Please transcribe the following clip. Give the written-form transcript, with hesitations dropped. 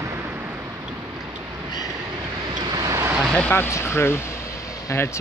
I head back to Crewe and head to